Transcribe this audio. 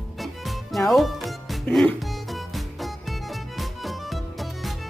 No.